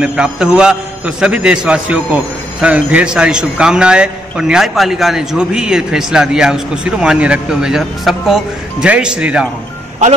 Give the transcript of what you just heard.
प्राप्त हुआ। तो सभी देशवासियों को ढेर सारी शुभकामनाएं और न्यायपालिका ने जो भी ये फैसला दिया है उसको सिरोमान्य रखते हुए सबको जय श्री राम।